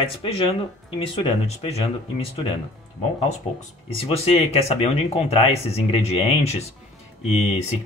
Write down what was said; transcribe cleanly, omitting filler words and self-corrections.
Vai despejando e misturando, despejando e misturando, tá bom? Aos poucos. E se você quer saber onde encontrar esses ingredientes e se